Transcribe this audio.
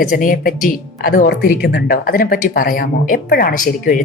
രചനയെ പറ്റി അത് ഓർത്തിരിക്കുന്നുണ്ടോ? അതിനെപ്പറ്റി പറയാമോ? എപ്പോഴാണ് ശരിക്കും?